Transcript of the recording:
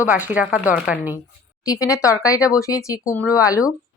বাসি রাখার দরকার নেই। টিফিনের তরকারিটা বসিয়েছি কুমড়ো আলু।